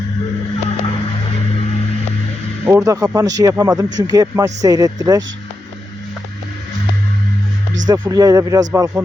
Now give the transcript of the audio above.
Orada kapanışı yapamadım çünkü hep maç seyrettiler. Biz de Fulya ile biraz balkon.